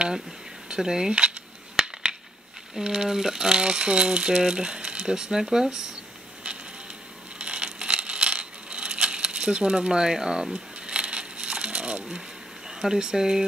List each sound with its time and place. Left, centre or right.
0.7 s speech: centre
1.8 s a sound: centre
2.8 s speech: centre
7.3 s coin: right
12.6 s speech: centre